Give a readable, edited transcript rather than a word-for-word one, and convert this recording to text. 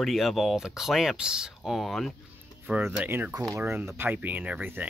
Of all the clamps on for the intercooler and the piping and everything.